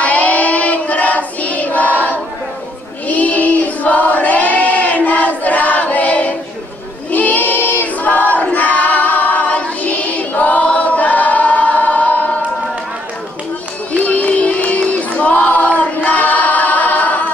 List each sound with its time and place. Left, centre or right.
0.0 s child singing: left
3.1 s choir: left
13.9 s a sound: left